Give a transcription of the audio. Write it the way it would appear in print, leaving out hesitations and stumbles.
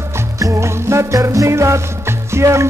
Una eternidad siempre.